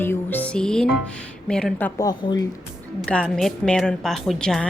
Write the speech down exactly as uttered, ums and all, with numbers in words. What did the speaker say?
Ayusin. Meron pa po ako gamit. Meron pa ako dyan.